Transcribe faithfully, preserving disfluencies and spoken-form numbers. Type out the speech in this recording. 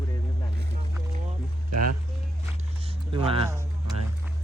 จ้า เพิ่งมามา